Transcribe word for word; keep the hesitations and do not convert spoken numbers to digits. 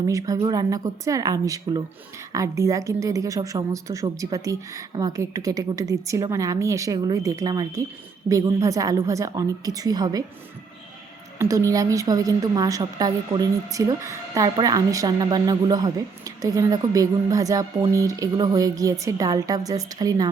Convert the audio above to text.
নিরামিষভাবেও রান্না করছে আর আমিষগুলো। আর দিদা কিন্তু এদিকে সব সমস্ত সবজিপাতি আমাকে একটু কেটে কুটে দিচ্ছিলো, মানে আমি এসে এগুলোই দেখলাম আর কি। বেগুন ভাজা, আলু ভাজা অনেক কিছুই হবে। তো নিরামিষভাবে কিন্তু মা সবটা আগে করে নিচ্ছিল, তারপরে আমিষ রান্নাবান্নাগুলো হবে। তো এখানে দেখো বেগুন ভাজা, পনির এগুলো হয়ে গিয়েছে, ডালটা জাস্ট খালি নাম।